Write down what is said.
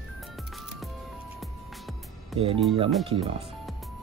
リーダーも切ります。